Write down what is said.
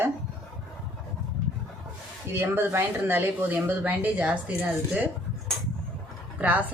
இது 80 பாயிண்ட் இருந்தாலே போதும். 80 பாயிண்டே ஜாஸ்தி தான் அதுக்கு. கிராஸ்.